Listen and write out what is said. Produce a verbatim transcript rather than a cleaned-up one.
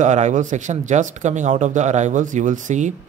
The arrival section, just coming out of the arrivals, you will see.